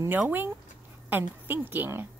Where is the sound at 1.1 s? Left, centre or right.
Right.